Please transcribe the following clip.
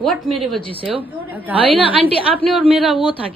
What मेरे वजह से हो? होइन आंटी, आपने और मेरा वो था।